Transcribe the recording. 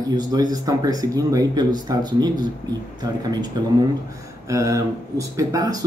E os dois estão perseguindo aí pelos Estados Unidos e teoricamente pelo mundo os pedaços.